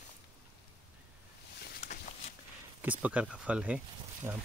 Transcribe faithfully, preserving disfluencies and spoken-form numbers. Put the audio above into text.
किस प्रकार का फल है यहाँ।